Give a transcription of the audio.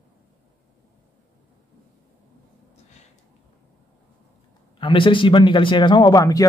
हामीले यसरी सी पनि निकालिसकेका छौँ। अब हामी के